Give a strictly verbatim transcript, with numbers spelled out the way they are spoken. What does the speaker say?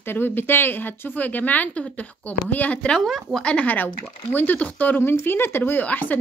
الترويق بتاعي هتشوفوا يا جماعة، انتوا هتحكموا، هي هتروق وأنا هروق، وانتوا تختاروا مين فينا ترويقه أحسن.